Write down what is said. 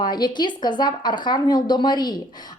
Які сказав Архангел до Марії.